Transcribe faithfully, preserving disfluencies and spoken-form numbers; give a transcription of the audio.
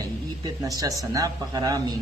Naiipit na siya sa napakaraming.